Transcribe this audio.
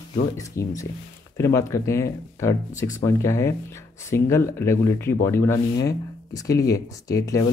जो स्कीम से। फिर हम बात करते हैं third six point क्या है, single regulatory body बनानी है, किसके लिए, स्टेट लेवल।